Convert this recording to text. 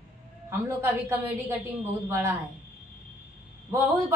हम लोग का भी कॉमेडी का टीम बहुत बड़ा है, बहुत।